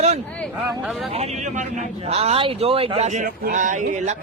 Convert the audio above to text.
હા, એ જોવાઈ જ જશે. હા, એ.